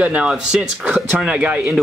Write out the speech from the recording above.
Now, I've since turned that guy into